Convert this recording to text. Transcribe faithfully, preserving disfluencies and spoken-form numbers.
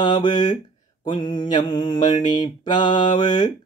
കുഞ്ഞമ്മണി പ്രാവ്.